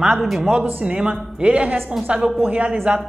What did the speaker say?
Chamado de modo cinema, ele é responsável por realizar